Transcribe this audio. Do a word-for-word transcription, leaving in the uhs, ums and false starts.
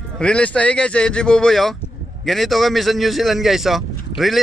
Release tayo guys, ayun si Buboy oh. Ganito kami sa New Zealand guys oh. Release.